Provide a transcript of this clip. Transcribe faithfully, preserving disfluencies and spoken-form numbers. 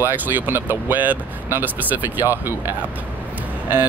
Actually open up the web, not a specific Yahoo app. And